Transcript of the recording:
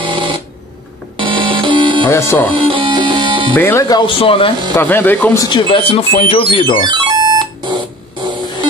Olha só. Bem legal o som, né? Tá vendo aí como se tivesse no fone de ouvido, ó.